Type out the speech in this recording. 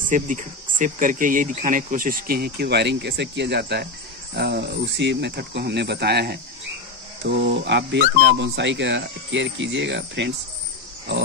Save करके ये दिखाने की कोशिश की है कि वायरिंग कैसे किया जाता है, उसी मेथड को हमने बताया है। तो आप भी अपना बोनसाई का केयर कीजिएगा फ्रेंड्स।